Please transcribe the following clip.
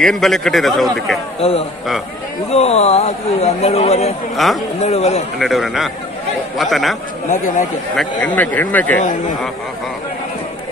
ಏನ್ ಬೆಲೆ ಕಟ್ಟಿರ ಸರ್ ಒಂದಕ್ಕೆ? ಇದು 12.5. 12.5. 12.5ನಾ? ವಾತನ? ಮೇಕೆ ಮೇಕೆ. ಹೆಣ್ಮೇಕೆ ಹೆಣ್ಮೇಕೆ. ಹಾ ಹಾ ಹಾ.